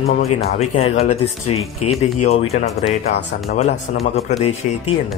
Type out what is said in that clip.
මම ගෙනාවේ කෑගල්ල දිස්ත්‍රික්කයේ දෙහිඅව්විට නගරයට ආසන්නව ලස්සන මග ප්‍රදේශයේ තියෙන.